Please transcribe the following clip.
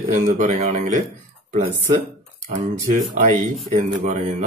എന്ന് പറയുകയാണെങ്കിൽ plus 5i എന്ന് പറയുന്ന.